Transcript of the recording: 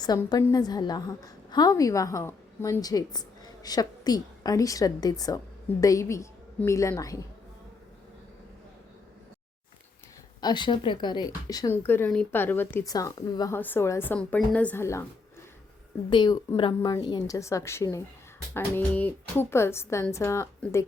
संपन्न झाला. हा विवाह म्हणजेच शक्ती आणि श्रद्धेचं दैवी मिलन आहे. अशा प्रकारे शंकर आणि पार्वतीचा विवाह सोहळा संपन्न झाला देव ब्राह्मण यांच्या साक्षीने आणि खूपच त्यांचा.